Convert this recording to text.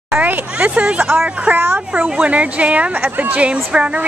All right, this is our crowd for Winter Jam at the James Brown Arena.